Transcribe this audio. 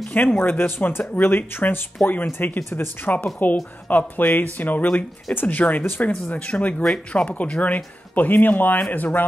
You can wear this one to really transport you and take you to this tropical place. You know, really, it's a journey. This fragrance is an extremely great tropical journey. Bohemian Lime is around.